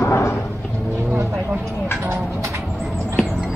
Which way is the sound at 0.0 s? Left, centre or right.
Left.